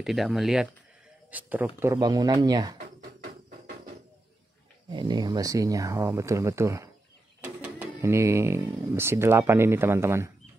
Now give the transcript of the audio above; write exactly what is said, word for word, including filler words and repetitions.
Tidak melihat struktur bangunannya. Ini besinya. Oh, betul-betul. Ini besi delapan ini teman-teman.